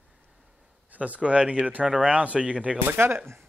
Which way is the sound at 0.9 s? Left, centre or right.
Right.